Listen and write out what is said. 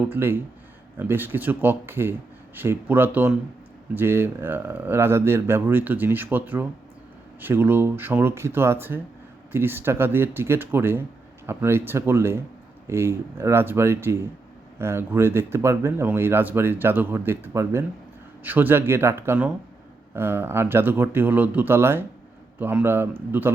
উঠলেই বেশ কিছু কক্ষে সেই পুরাতন যে রাজাদের ব্যবহৃত জিনিসপত্র সেগুলো সংরক্ষিত আছে। 30 টাকা দিয়ে টিকিট করে আপনারা ইচ্ছা করলে এই রাজবাড়িটি ঘুরে দেখতে পারবেন এবং এই রাজবাড়ির জাদুঘর দেখতে পারবেন। সোজা গেট আটকানো, আর জাদুঘরটি হলো দোতলায়। তো আমরা দোতলা।